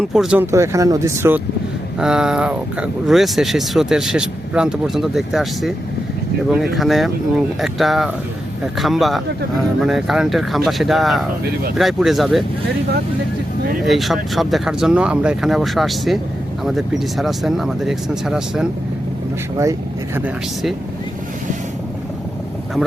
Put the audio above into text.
পর্যন্ত এখানে নদীর স্রোত রয়েছে, সেই স্রোতের শেষ প্রান্ত পর্যন্ত দেখতে আসছি। এবং এখানে একটা খাম্বা, মানে কারেন্টের খাম্বা, সেটা প্রায় পুড়ে যাবে। এই সব দেখার জন্য আমরা এখানে অবশ্য আসছি। আমাদের পিডি স্যার আছেন, আমাদের এক্সেন স্যার আছেন, আমরা সবাই এখানে আসছি। আমরা।